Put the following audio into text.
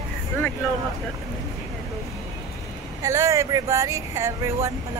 Naglomot ka. Hello everybody, everyone pala.